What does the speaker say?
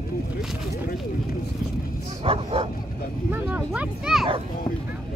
Mama, what's this?